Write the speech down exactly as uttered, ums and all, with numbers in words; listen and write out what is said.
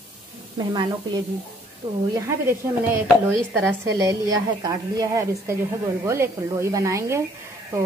मेहमानों के लिए भी। तो यहाँ पे देखिए मैंने एक लोई इस तरह से ले लिया है, काट लिया है। अब इसका जो है गोल गोल एक लोई बनाएंगे। तो।